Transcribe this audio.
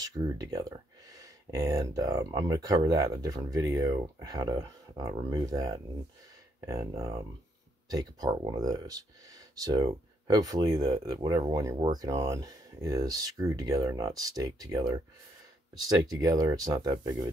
Screwed together. And I'm going to cover that in a different video, how to remove that and take apart one of those. So hopefully the whatever one you're working on is screwed together, not staked together. If it's staked together, it's not that big of a